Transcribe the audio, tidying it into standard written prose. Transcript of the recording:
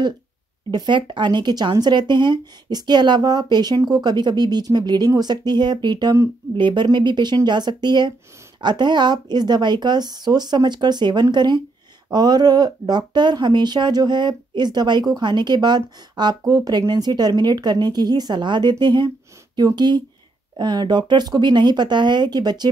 Defect आने के chance रहते हैं। इसके अलावा पेशेंट को कभी कभी बीच में ब्लीडिंग हो सकती है, प्रीटर्म लेबर में भी पेशेंट जा सकती है। अतः आप इस दवाई का सोच समझकर सेवन करें और डॉक्टर हमेशा जो है इस दवाई को खाने के बाद आपको प्रेगनेंसी टर्मिनेट करने की ही सलाह देते हैं, क्योंकि डॉक्टर्स को भी नहीं पता है कि बच्चे।